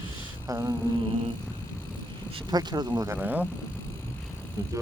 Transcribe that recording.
한 18km 정도 되나요?